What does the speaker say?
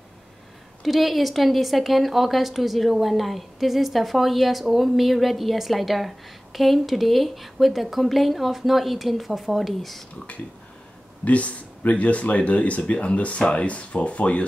Today is 22nd August 2019. This is the 4 years old male red ear slider. Came today with the complaint of not eating for 4 days. Okay. This red ear slider is a bit undersized for 4 years.